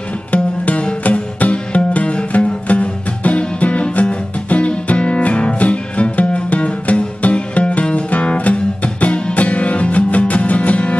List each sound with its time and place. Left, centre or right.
0.3 s music: left